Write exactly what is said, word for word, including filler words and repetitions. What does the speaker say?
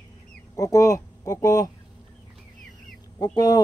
꼬꼬, 꼬꼬, 꼬꼬.